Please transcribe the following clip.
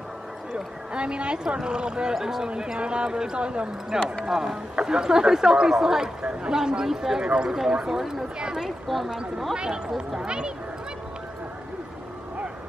And I mean, I sorted a little bit at home in Canada, but it's always No, I was always like run defense every time you sorted, and it was kind of nice going run some offense this time.